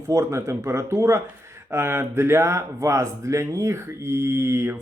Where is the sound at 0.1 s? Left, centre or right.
Right.